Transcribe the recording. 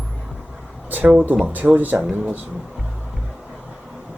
채워도 막 채워지지 않는 거지.